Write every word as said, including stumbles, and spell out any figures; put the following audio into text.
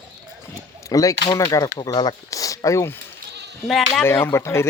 लय खाऊ नका रे, खोकला लाग. अयो. मला लय आंबट आहे रे.